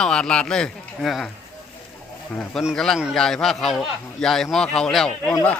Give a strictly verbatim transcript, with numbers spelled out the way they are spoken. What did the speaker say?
อาดลาดเลยเออ เออเพิ่นกำลังยายผ้าเขายายห่อเขาแล้วว่าว่า